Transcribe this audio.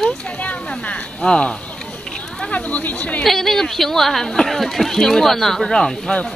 限量的嘛。啊。那他怎么可以吃？那个苹果还没有吃苹果呢。不让他。